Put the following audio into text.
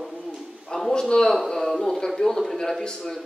А можно, ну вот как Бион, например, описывает.